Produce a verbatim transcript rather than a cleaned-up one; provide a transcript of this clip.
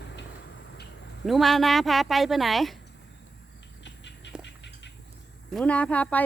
หนูมานาพาไปไปไหน หนูนาพาไป